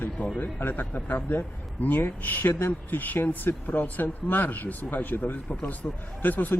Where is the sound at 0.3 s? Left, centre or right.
Left.